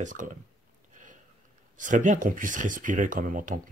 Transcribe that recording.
Quand même. Ce serait bien qu'on puisse respirer quand même en tant que